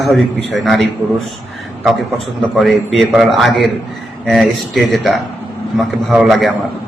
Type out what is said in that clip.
স্বাভাবিক বিষয়, নারী পুরুষ কাউকে পছন্দ করে, বিয়ে করার আগের স্টেজ এটা, তোমাকে ভালো লাগে আমার।